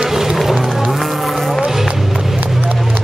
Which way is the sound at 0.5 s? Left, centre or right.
Right.